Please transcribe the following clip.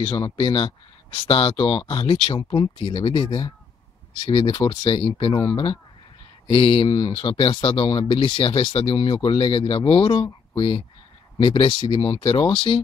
Sono appena stato... Ah, lì c'è un pontile, vedete? Si vede forse in penombra. E sono appena stato a una bellissima festa di un mio collega di lavoro, qui nei pressi di Monterosi.